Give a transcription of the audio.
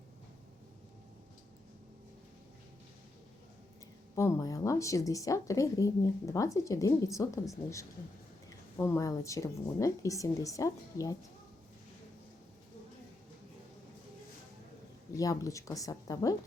Помела 63 гривні, 21% знижки. Помело червоне 85. Яблучко сортове.